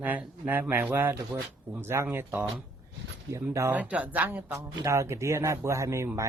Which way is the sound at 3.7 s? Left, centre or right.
Centre.